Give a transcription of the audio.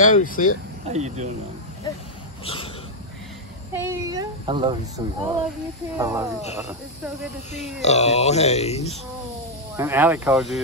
Go see it. How you doing, man? Hey. I love you, sweetheart. I love you too. I love you, darling. It's so good to see you. Oh, hey. Oh. And Allie called you.